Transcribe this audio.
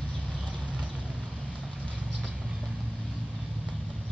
(no speech)